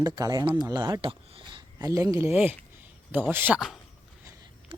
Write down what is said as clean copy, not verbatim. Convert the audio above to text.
കളയണം എന്നുള്ളതാണ് കേട്ടോ. അല്ലെങ്കിലേ ദോശ.